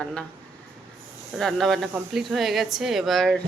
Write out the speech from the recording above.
রান্না বান্না কমপ্লিট হয়ে গেছে। এবার।